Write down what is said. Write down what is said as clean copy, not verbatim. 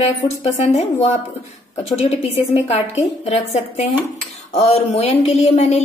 Dry fruits पसंद है वो आप छोटे छोटे पीसेस में काट के रख सकते हैं। और मोयन के लिए मैंने